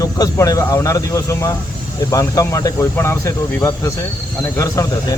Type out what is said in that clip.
ચોક્કસપણે આવનાર દિવસોમાં એ બાંધકામ માટે કોઈ પણ આવશે તો વિવાદ થશે અને ઘર્ષણ થશે.